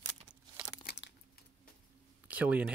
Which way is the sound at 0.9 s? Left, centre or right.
Left.